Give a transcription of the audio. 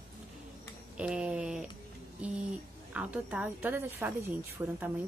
E ao total, todas as fraldas, gente, foram tamanho